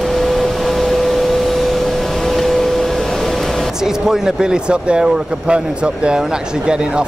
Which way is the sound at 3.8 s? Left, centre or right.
Centre.